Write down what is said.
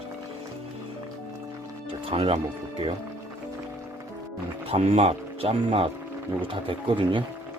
자, 간을 한번 볼게요. 단맛, 짠맛 요거 다 됐거든요.